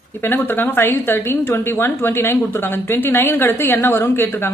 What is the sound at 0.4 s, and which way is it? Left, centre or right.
A woman's voice, left.